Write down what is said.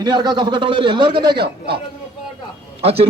ഇനി ആർക്കാ കഫക്കെട്ടുള്ളവർ? എല്ലാവർക്കും തേക്കാം. ആ.